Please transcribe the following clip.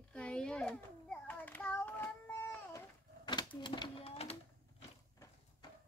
Cây ấy. Ở đâu em ơi? Thiên kia.